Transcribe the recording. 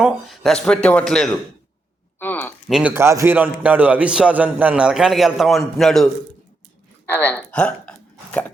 Respect ఇవ్వట్లేదు. నిన్ను కాఫీలు అంటున్నాడు, అవిశ్వాసం అంటున్నాడు, నరకానికి వెళ్తాం అంటున్నాడు. అదే. హ?